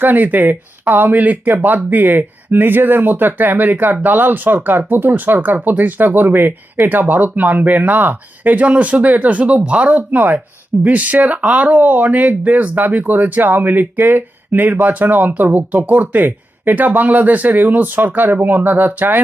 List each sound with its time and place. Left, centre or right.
0.0 s speech: right